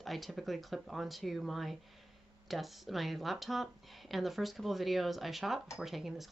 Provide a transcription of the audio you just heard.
I typically clip onto my desk, my laptop, and the first couple of videos I shot before taking this